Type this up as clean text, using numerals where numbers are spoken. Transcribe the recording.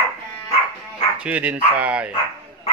ชื่อดินทราย